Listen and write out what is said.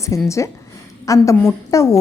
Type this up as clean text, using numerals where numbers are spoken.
செஞ்சு அந்த முட்டை.